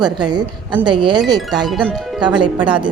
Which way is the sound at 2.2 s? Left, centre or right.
Centre.